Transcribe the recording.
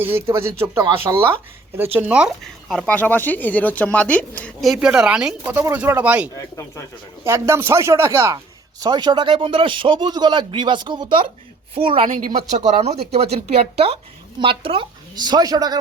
এই যে দেখতে পাচ্ছেন চোখটা মাশাল্লাহ, এটা হচ্ছে নর, আর পাশাপাশি এই যে হচ্ছে মাদি। এই পেয়ারটা রানিং। কত বড় জোড়াটা ভাই? একদম 600 টাকা। একদম 600 টাকা। 600 টাকায় বন্ধুরা সবুজ গলা গ্রিবাস কবুতর, ফুল রানিং ডিম বাচ্চা করানো। দেখতে পাচ্ছেন পেয়ারটা মাত্র 600 টাকার।